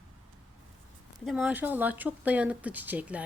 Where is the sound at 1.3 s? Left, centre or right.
Centre.